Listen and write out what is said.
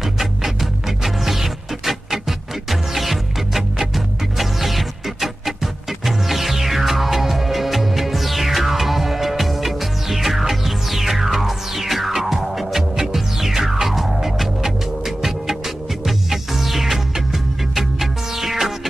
(no speech)